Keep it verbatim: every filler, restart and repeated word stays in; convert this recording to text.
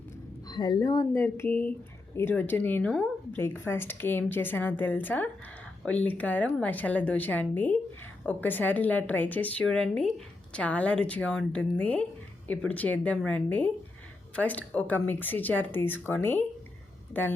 Hello అందరికీ, ఈరోజు నేను బ్రేక్ఫాస్ట్కి ఏం చేశానో తెలుసా? ఉల్లికారం మసాలా దోశ అండి. ఒక్కసారి ఇలా ట్రై చేసి చూడండి, చాలా రుచిగా ఉంటుంది. ఇప్పుడు చేద్దాం రండి. ఫస్ట్ ఒక మిక్సీ జార్ తీసుకొని దాని.